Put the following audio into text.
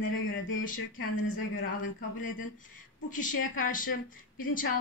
Göre değişir. Kendinize göre alın, kabul edin. Bu kişiye karşı bilinçaltı